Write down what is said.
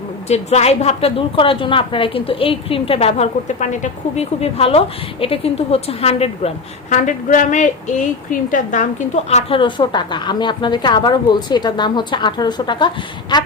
যে ড্রাই ভাবটা দূর করার জন্য আপনারা কিন্তু এই ক্রিমটা ব্যবহার করতে পারেন। এটা খুবই খুবই ভালো। এটা কিন্তু হচ্ছে 100 গ্রাম। 100 গ্রামের এই ক্রিমটার দাম কিন্তু 1800 টাকা। আমি আপনাদেরকে আবারও বলছি, এটার দাম হচ্ছে 1800 টাকা।